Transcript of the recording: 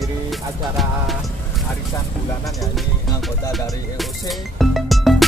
Acara arisan bulanan ya, ini anggota dari EOC.